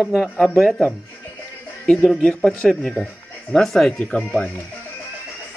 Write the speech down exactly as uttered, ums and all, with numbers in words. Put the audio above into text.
Об этом и других подшипниках на сайте компании.